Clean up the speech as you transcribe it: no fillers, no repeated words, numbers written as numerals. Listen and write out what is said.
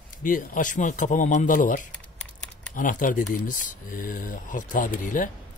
Bir açma kapama mandalı var. Anahtar dediğimiz halk tabiriyle.